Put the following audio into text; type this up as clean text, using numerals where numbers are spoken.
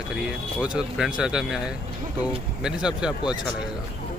करिए, हो सकता फ्रेंड सर्कल में आए तो मेरे हिसाब से आपको अच्छा लगेगा।